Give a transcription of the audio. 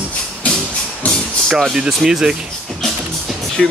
God, dude, this music. Shoot.